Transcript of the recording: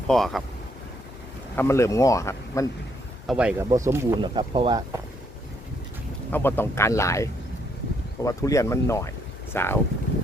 พ่อครับ ถ้ามันเริ่มงอครับ มันเอาไว้กับบ่สมบูรณ์หรอกครับ เพราะว่า เอาบ่ต้องการหลาย เพราะว่าทุเรียนมันหน่อยสาว